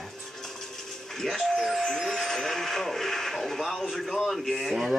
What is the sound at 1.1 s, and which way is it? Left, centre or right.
A man's voice, centre.